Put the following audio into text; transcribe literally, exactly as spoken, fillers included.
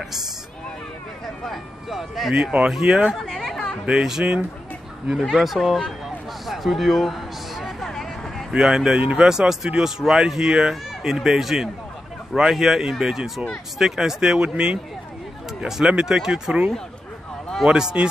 Yes. We are here, Beijing Universal Studios. We are in the Universal Studios right here in Beijing. Right here in Beijing. So stick and stay with me. Yes, let me take you through what is inside.